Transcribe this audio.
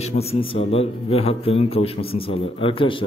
Sağlar ve haklarının kavuşmasını sağlar. Arkadaşlar.